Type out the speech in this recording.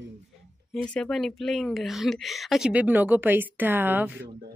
Yes, hapa ni playing ground. Aki babe, naogopa hii stuff.